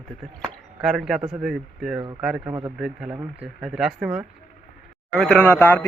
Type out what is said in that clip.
ते कारण की आता सध्या ते कार्यक्रमाचा ब्रेक झाला म्हणून ते काहीतरी असते म्हणून. मित्रांनो, आता आरती.